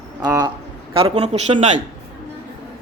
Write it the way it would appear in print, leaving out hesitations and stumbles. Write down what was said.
কারো কোনো কোশ্চেন নাই?